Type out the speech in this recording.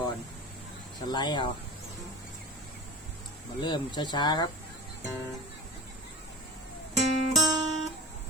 อน สไลด์เอา มาเริ่มช้าๆครับ